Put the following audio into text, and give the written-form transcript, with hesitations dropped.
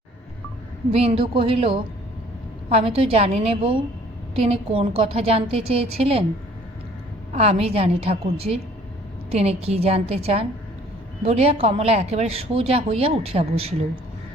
বিন্দু কহিল, আমি তো জানি নে বউ, তিনি কোন কথা জানতে চেয়েছিলেন। আমি জানি ঠাকুরজি, তিনি কি জানতে চান, বলিয়া কমলা একেবারে সোজা হইয়া উঠিয়া বসিল।